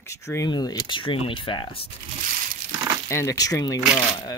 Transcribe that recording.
Extremely, extremely fast. And extremely well.